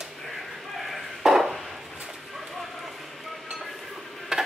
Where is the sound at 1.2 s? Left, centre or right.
Centre.